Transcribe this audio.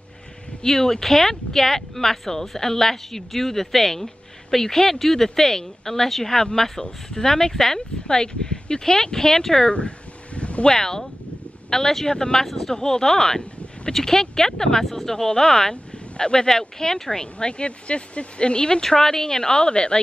You can't get muscles unless you do the thing, but you can't do the thing unless you have muscles. Does that make sense? Like, you can't canter well unless you have the muscles to hold on, but you can't get the muscles to hold on without cantering. Like, it's just, and even trotting and all of it.